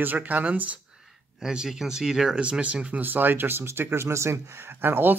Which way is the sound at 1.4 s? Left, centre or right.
Centre.